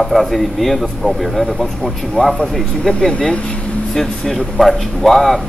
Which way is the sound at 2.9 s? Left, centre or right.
Left.